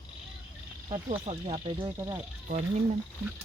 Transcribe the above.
ตัดถั่วฝักยาวไปด้วยก็ได้ ก่อนนี้มัน